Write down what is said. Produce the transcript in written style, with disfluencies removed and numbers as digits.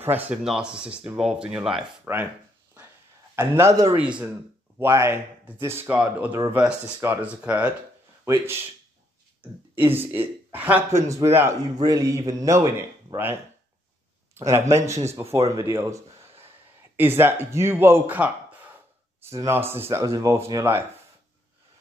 Oppressive narcissist involved in your life, right? Another reason why the discard or the reverse discard has occurred, which is it happens without you really even knowing it, right? And I've mentioned this before in videos, is that you woke up to the narcissist that was involved in your life.